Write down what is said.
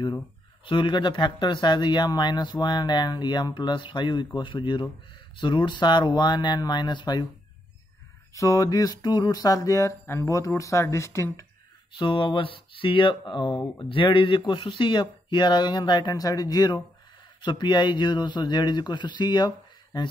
0. So we will get the factors as m minus 1 and m plus 5 equals to 0. So roots are 1 and minus 5. So these two roots are there and both roots are distinct. So our CF, z is equals to CF. Here again right hand side is 0. So PI is 0. So z is equals to CF and